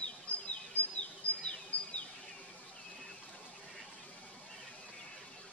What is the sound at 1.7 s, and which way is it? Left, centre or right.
Bird, left.